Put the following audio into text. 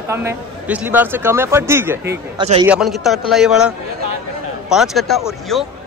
कम है, पिछली बार से कम है, पर ठीक है। ठीक है। अच्छा, ये अपन कितना कट्टा ये वाला? 5 कट्टा। और यो?